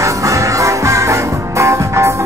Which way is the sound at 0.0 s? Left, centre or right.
Right.